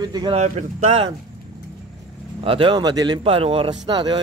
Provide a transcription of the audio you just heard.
Hindi ka na pinuntahan. Ate, madilim pa. Anong oras na? Ate,